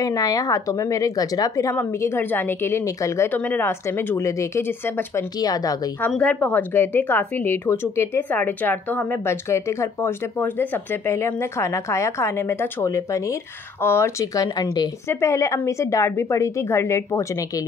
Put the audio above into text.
पहनाया, हाथों में मेरे गजरा। फिर हम अम्मी के घर जाने के लिए निकल गए तो मैंने रास्ते में झूले देखे जिससे बचपन की याद आ गई। हम घर पहुंच गए थे, काफ़ी लेट हो चुके थे, 4:30 तो हमें बज गए थे घर पहुंचते पहुंचते। सबसे पहले हमने खाना खाया, खाने में था छोले पनीर और चिकन अंडे। इससे पहले अम्मी से डांट भी पड़ी थी घर लेट पहुंचने के लिए।